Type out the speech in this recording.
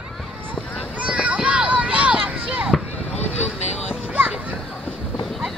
我就没有。